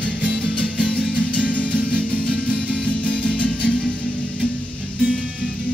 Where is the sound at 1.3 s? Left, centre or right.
Left.